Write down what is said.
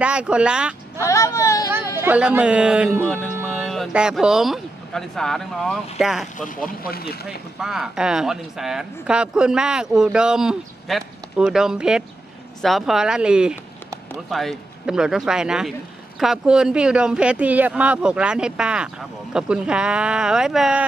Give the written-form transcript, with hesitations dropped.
ได้คนละ คนละหมื่น หมื่น แต่ผม การศึกษาน้อง จ้ะ ๆส่วนผมคนหยิบให้คุณป้าขอ100,000 ขอบคุณมากอุดม เพชร อุดมเพชรสพละลี รถไฟ ตำรวจรถไฟนะ ขอบคุณพี่อุดมเพชรที่มอบ6 ล้านให้ป้า ครับผม ขอบคุณค่ะบ๊ายบาย.